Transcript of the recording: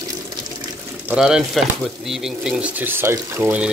But I don't faff with leaving things to soak or anything.